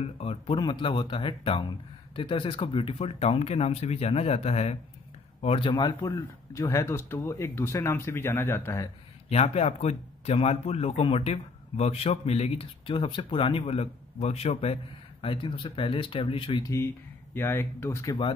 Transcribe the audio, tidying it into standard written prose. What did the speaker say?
और पुर मतलब होता है टाउन, तो एक तरह से इसको ब्यूटीफुल टाउन के नाम से भी जाना जाता है। और जमालपुर जो है दोस्तों वो एक दूसरे नाम से भी जाना जाता है। यहाँ पे आपको जमालपुर लोकोमोटिव वर्कशॉप मिलेगी, जो सबसे पुरानी वर्कशॉप है। I think सबसे पहले इस्टेब्लिश हुई थी या एक दो उसके बाद।